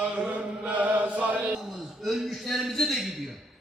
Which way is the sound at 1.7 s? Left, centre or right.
Centre.